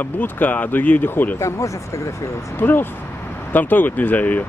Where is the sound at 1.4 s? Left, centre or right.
Left.